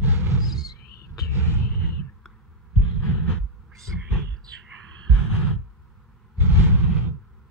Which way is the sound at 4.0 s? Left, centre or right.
Right.